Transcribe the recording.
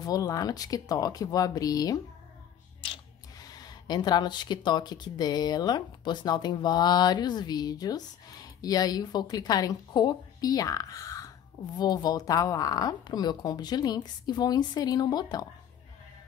Vou lá no TikTok, vou abrir, entrar no TikTok aqui dela, por sinal tem vários vídeos, e aí vou clicar em copiar. Vou voltar lá pro meu combo de links e vou inserir no botão.